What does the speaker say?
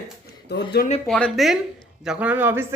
তোর জন্য পরের দিন যখন আমি অফিস।